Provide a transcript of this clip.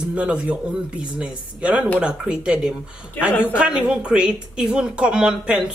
None of your own business. You're not the one that created them, and you can't even create even common pen.